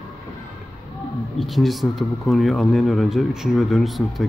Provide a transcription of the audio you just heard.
İkinci sınıfta bu konuyu anlayan öğrenciler üçüncü ve dördüncü sınıfta.